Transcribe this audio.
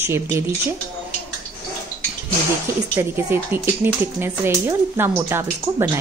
Shape दे दीजिए। ये देखिए इस तरीके से इतनी थिकनेस रहेगी और इतना मोटा आप इसको बनाएं।